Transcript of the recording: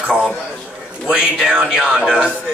Called Way Down Yondah.